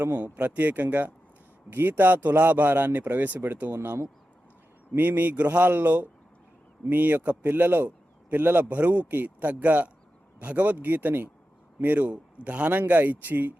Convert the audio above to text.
ప్రత్యేకంగా గీతా తులాభారాన్ని ప్రవేశపెడుతూ ఉన్నాము. మీ మీ గృహాల్లో మీ యొక్క పిల్లల బరువుకి తగ్గ భగవద్గీతని మీరు దానంగా ఇచ్చి.